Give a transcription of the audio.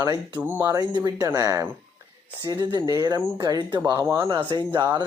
அனைத்தும் மறைந்துவிட்டன. சிறிது நேரம் கழித்து பகவான் அசைந்தார்.